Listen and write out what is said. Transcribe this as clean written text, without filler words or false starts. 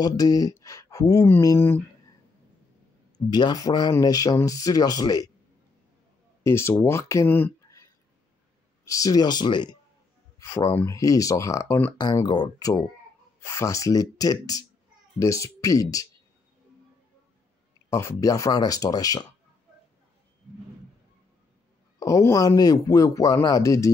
Who mean Biafra nation seriously is working seriously from his or her own angle to facilitate the speed of Biafra restoration. Ọnwụ a na-ekwu ekwu a na-adị dị.